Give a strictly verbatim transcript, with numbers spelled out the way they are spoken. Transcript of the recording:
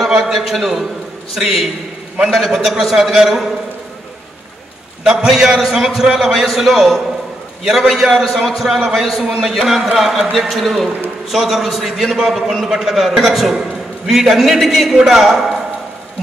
అధ్యక్షులు శ్రీ మండలి బుద్ధప్రసాద్ గారు డెబ్బై ఆరు సంవత్సరాల వయసులో ఇరవై ఆరు సంవత్సరాల వయసు ఉన్న యువనాంధ్ర అధ్యక్షులు సోదరులు శ్రీ దీనబాబు కొండుభట్ల గారు. వీటన్నిటికీ కూడా.